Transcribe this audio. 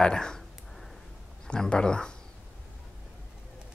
En verdad.